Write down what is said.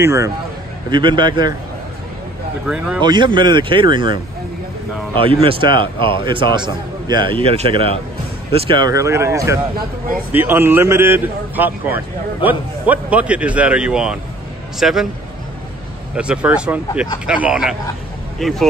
Room. Have you been back there? The green room? Oh, you haven't been in the catering room. No. Oh, you missed out. Oh, it's awesome. Yeah, you got to check it out. This guy over here, look at it. He's got the unlimited popcorn. What bucket is that are you on? 7? That's the first one? Yeah, come on now. You ain't full.